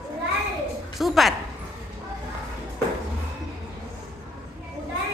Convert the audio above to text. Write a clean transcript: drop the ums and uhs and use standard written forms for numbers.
Super.